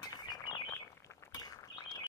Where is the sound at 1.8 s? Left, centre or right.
Left.